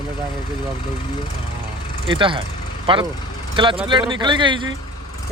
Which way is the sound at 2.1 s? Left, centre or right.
Centre.